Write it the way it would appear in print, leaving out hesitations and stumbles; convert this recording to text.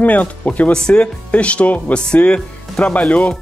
Porque você testou, você trabalhou.